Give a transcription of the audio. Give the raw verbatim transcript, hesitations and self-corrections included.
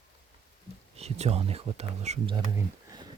Ще цього не хватало, щоб зараз він.